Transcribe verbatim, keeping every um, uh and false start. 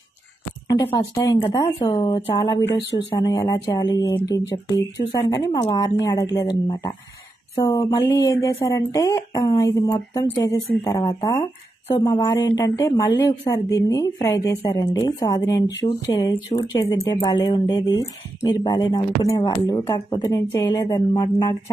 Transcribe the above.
అంటే first time కదా, so చాలా వీడియోస్ చూసాను ఎలా చేయాలి ఏంటి అని చెప్పి చూసాను, కానీ మా వారిని అడగలేదన్నమాట. సో మళ్ళీ ఏం చేశారంటే ఇది మొత్తం చేసేసిన తర్వాత సో మా వారు ఏంటంటే మళ్ళీ ఒకసారి దీన్ని ఫ్రై చేశారండి. సో అది నేను షూట్ చేయలేదు, షూట్ చేసింటే భలే ఉండేది, మీరు భలే నవ్వుకునే వాళ్ళు. కాకపోతే నేను చేయలేదన్నమాట, నాకు.